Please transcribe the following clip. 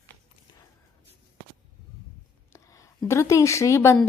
Dhriti ಶ್ರೀಬಂಧ.